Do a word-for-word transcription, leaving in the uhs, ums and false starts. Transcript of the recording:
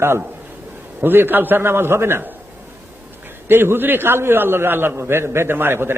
কাল হুজুর কালসার নামাজ হবে না। এই হুজুরি কালবি আল্লাহ আল্লাহর ভেদের মারে।